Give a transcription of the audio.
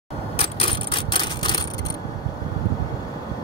(no speech)